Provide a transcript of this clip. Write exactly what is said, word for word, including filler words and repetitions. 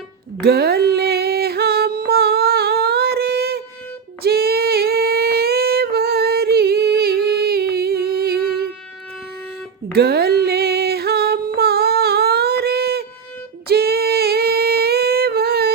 गले हमारे जेवरी, गले हमारे जेवरी।